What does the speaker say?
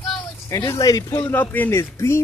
And this lady pulling up in this